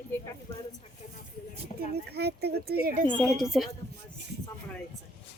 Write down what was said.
तिने खायचं का तुझ्या? जाऊ दे, जा. सांभाळायचं.